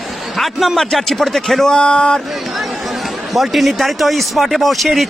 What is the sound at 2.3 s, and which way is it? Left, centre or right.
Speech, centre.